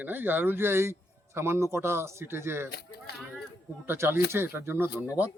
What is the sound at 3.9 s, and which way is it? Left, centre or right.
Speech, right.